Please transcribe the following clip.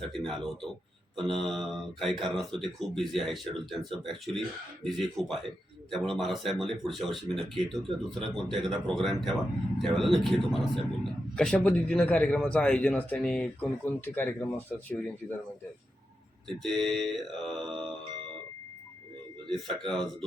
मी आलो होतो, पण काही कारणास्तव ते खूप बिझी आहे. शेड्यूल त्यांचं ॲक्च्युली बिझी खूप आहे. त्यामुळे महाराज साहेब म्हणले, पुढच्या वर्षी मी नक्की येतो किंवा दुसरा कोणता एखादा प्रोग्राम ठेवा, त्यावेळेला नक्की येतो, महाराज साहेब बोलले. कशा पद्धतीनं कार्यक्रमाचं आयोजन असतं आणि कोणकोणते कार्यक्रम असतात शिवजयंती दरम्यान त्या? तिथे म्हणजे सकाळ.